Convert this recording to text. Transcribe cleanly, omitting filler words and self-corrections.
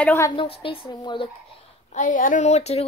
I don't have no space anymore. Look, I don't know what to do.